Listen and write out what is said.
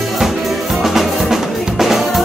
(no speech)